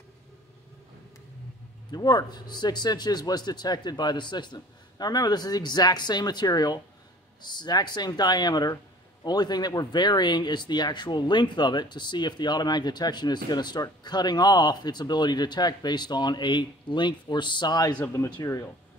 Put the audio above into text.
It worked. 6 inches was detected by the system. Now remember, this is the exact same material, exact same diameter. Only thing that we're varying is the actual length of it to see if the automatic detection is going to start cutting off its ability to detect based on a length or size of the material.